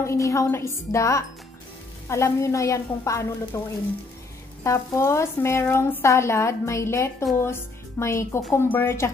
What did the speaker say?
Inihaw na isda. Alam nyo na yan kung paano lutuin. Tapos, merong salad, may lettuce, may cucumber,